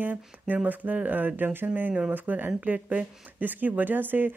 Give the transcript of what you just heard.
है neuromuscular junction में, neuromuscular end plate पे, जिसकी वजह से।